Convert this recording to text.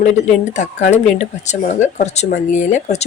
നമ്മൾ 2 തക്കാളിയും 2 പച്ചമുളക്, കുറച്ച് മല്ലിയില, കുറച്ച്